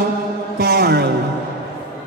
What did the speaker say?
Carl.